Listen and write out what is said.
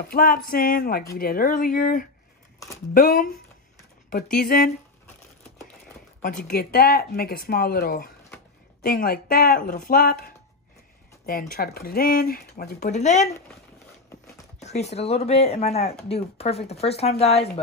Flaps in like we did earlier. Boom. Put these in. Once you get that, make a small little thing like that, little flap. Then try to put it in. Once you put it in, crease it a little bit. It might not do perfect the first time, guys, but.